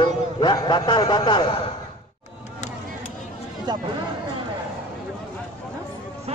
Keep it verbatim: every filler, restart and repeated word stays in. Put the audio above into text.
Ya, batal, batal.